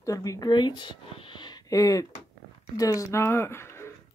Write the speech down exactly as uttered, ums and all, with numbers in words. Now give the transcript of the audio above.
That'd be great. It does not.